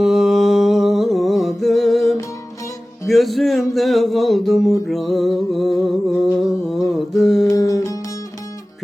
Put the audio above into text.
Gözümde kaldı muradım.